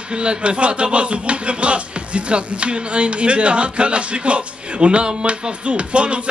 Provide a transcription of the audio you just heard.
Leid, mein Vater war so wutentbrannt. Sie traten Türen ein, in der Hand Kalaschnikow und nahmen einfach so von uns.